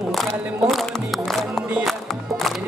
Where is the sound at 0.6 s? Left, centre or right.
Centre.